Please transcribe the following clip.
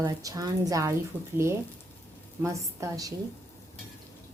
छान जाळी फुटली आहे मस्त अशी.